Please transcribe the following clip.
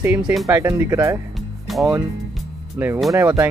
Same same pattern दिख रहा है ऑन, नहीं वो नहीं बताएंगे।